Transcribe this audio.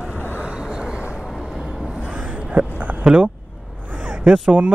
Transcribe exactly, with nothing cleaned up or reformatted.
Hello, ये सोनमर्ग।